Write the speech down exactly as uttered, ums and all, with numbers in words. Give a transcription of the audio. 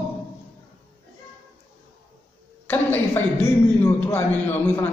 Kan ngay fay deux millions, trois millions muy fanaan?